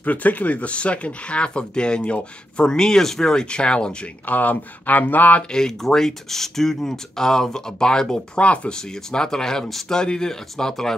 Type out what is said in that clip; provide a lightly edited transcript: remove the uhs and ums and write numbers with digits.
Particularly the second half of Daniel, for me is very challenging. I'm not a great student of Bible prophecy. It's not that I haven't studied it. It's not that